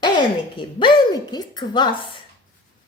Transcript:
Еники, беники, квас.